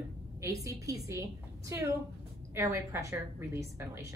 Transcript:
ACPC, to airway pressure release ventilation.